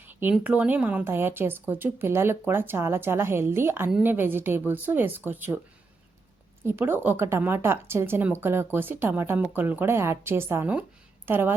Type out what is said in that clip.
ఇంట్లోనే మనం తయారు చేసుకోవచ్చు. పిల్లలకు కూడా చాలా చాలా హెల్దీ. అన్ని వెజిటేబుల్స్ వేసుకోవచ్చు. ఇప్పుడు ఒక టమాటా చిన్న చిన్న ముక్కలుగా కోసి టమాటా ముక్కలను కూడా యాడ్ చేశాను. తర్వాత.